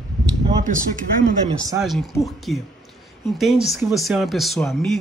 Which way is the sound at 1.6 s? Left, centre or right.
Centre.